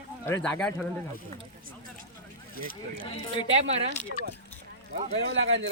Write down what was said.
अरे जागा ठरवून ते धावतो. टॅप मारा.